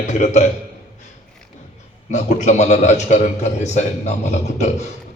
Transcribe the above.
फिरत आहे ना कुठलं मला राजकारण करायचं आहे, ना मला कुठं.